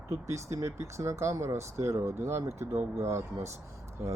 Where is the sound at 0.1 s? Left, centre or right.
Right.